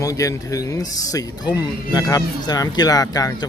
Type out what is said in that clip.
โมงเย็นถึง4ทุ่มนะครับ สนามกีฬากลางจัง